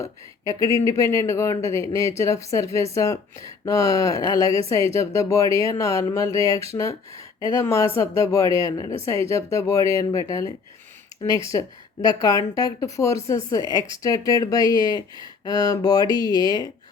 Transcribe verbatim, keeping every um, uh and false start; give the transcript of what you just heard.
ఎక్కడ ఇండిపెండెంట్గా ఉంటుంది? Nature of surface, అలాగే size of the body, normal reaction లేదా mass of the body అన్నాడు. Size of the body అని పెట్టాలి. Next, the contact forces exerted by a body A.